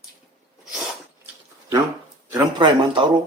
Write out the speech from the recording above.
그냥 계란 프라이만 따로.